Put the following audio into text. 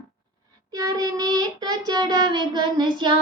ત્યારે નેત્ર ચડાવે ઘનશ્યામ.